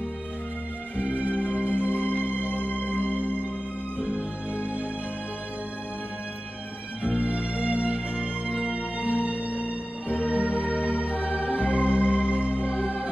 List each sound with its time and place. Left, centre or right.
0.9 s music: right
2.5 s music: left
3.0 s music: right
7.0 s music: right